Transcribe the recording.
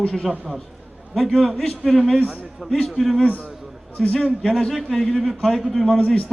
Kavuşacaklar. Ve hiçbirimiz sizin gelecekle ilgili bir kaygı duymanızı istemiyoruz.